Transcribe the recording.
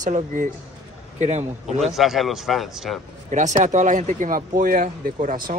Es lo que queremos. Un mensaje a los fans, champ. Gracias a toda la gente que me apoya de corazón.